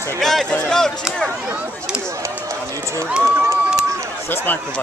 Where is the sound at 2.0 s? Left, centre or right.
Right.